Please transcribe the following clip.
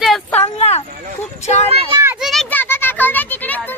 ते सांगा, खूप छान आहे. अजून एक जागा दाखवते तिकडे.